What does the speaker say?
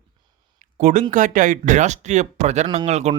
കൊടുങ്കാറ്റായി രാഷ്ട്രീയ പ്രചരണങ്ങൾ കൊണ്ട്.